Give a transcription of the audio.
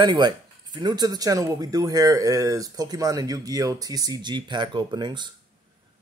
Anyway, if you're new to the channel, what we do here is Pokemon and Yu-Gi-Oh! TCG pack openings.